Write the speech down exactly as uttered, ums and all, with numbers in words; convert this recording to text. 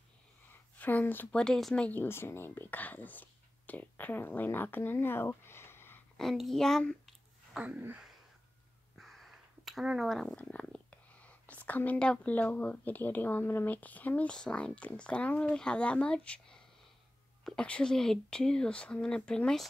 Friends, what is my username? Because they're currently not gonna know. And yeah, um, I don't know what I'm gonna make. Just comment down below what video do you want me to make. It can be slime things. I don't really have that much. Actually, I do. So I'm gonna bring my